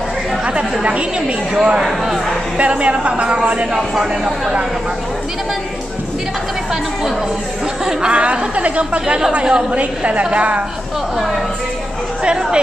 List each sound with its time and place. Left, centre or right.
1.5 s speech: centre
2.5 s a woman's voice: right
3.7 s speech: centre
7.8 s a woman's voice: centre
8.2 s a woman's voice: right
9.3 s a woman's voice: right
9.7 s a woman's voice: right
12.2 s speech: right